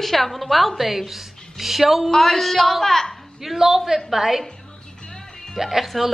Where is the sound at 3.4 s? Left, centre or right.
Centre.